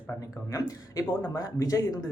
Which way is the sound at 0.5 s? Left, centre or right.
Left.